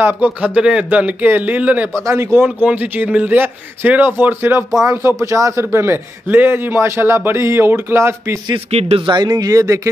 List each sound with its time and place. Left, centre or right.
0.0 s a man's voice: right
0.6 s a man's voice: centre
2.0 s speech: right
2.3 s a man's voice: right
5.2 s speech: right
9.0 s speech: right